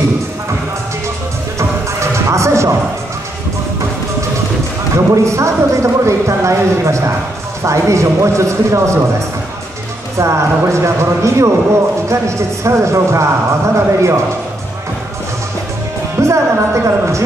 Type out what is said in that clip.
アセンション、残り3秒というところで一旦ラインを譲りました。さあイメージをもう一度作り直すようです。さあ残り時間この2秒をいかにして使うでしょうか。渡辺理央、ブザーが鳴ってからの